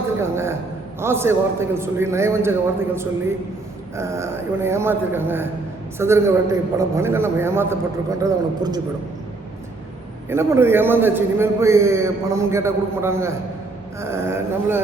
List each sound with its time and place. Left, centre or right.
0.2 s a man's voice: centre
10.2 s a man's voice: centre